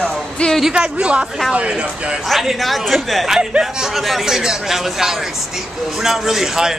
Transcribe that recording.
Dude, you guys, we lost Howie. I did not do that. I did not throw that either. That was Howie. We're not really high.